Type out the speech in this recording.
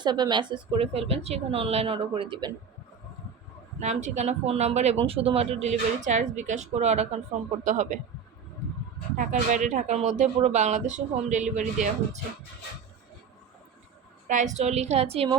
হোয়াটসঅ্যাপে মেসেজ করে ফেলবেন, সেখানে অনলাইন অর্ডার করে দিবেন। নাম, ঠিকানা, ফোন নাম্বার এবং শুধুমাত্র ডেলিভারি চার্জ বিকাশ করে অর্ডার কনফার্ম করতে হবে। ঢাকার বাইরে, ঢাকার মধ্যে পুরো বাংলাদেশে হোম ডেলিভারি দেওয়া হচ্ছে। প্রাইসটাও লেখা আছে। ইমো।